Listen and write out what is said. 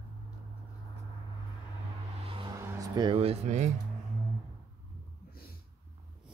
Just bear with me.